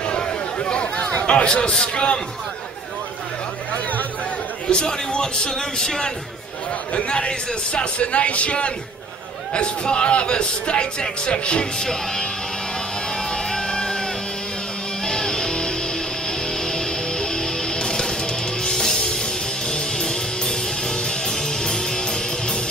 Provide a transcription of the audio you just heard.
Utter scum. There's only one solution, and that is assassination as part of a state execution.